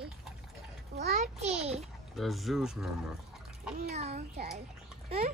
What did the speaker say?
What? That's Zeus, Mama. No.